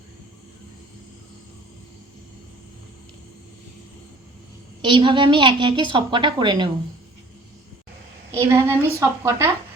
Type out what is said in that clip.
এইভাবে আমি একে একে সবকটা করে নেব। এইভাবে আমি সবকটা